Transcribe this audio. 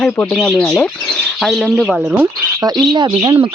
போட்டிங்க அப்படின்னாலே அதுலேருந்து வளரும். இல்லை அப்படின்னா நம்ம.